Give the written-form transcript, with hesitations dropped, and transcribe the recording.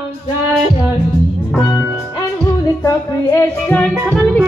Zion and rule its all creation. Come on, let me.